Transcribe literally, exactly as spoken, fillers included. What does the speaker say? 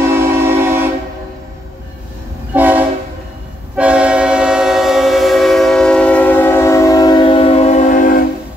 (no speech)